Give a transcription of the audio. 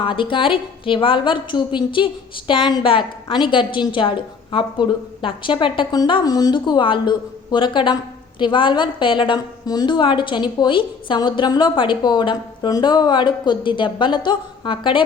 అధికారి రివాల్వర్ చూపించి stand back అని గర్జించాడు. అప్పుడు లక్ష్యపెట్టకుండా ముందుకు వాళ్ళు ఉరకడం, రివాల్వర్ పేలడం, ముందువాడు చనిపోయి సముద్రంలో పడిపోవడం, రెండవవాడు కొద్ది దెబ్బలతో అక్కడే.